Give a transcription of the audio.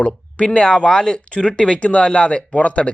പിന്നെ ആ വാല് ചുരുട്ടി വെക്കുന്നതല്ലാതെ പുറത്തെടുക്കും.